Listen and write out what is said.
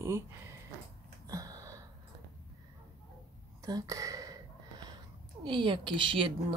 Tak. I jakieś jedno.